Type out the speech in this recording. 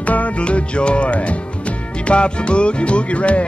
Bundle of joy. He pops a boogie woogie rag.